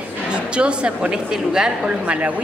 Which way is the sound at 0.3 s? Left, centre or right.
Right.